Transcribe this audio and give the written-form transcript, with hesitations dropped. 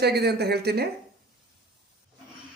ಆಗಿದೆ ಅಂತ ಹೇಳ್ತೀನಿ.